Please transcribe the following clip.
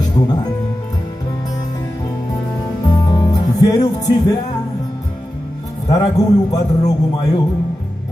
Между нами. Верю в тебя, в дорогую подругу мою.